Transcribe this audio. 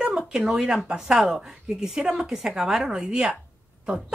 Que no hubieran pasado, que quisiéramos que se acabaran hoy día.